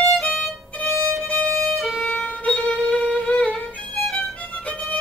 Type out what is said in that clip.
(no speech)